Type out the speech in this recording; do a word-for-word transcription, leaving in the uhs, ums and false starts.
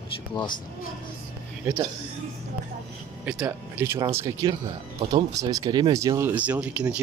Вообще классно. Это, это лютеранская кирха. Потом в советское время сделали, сделали кинотеатр.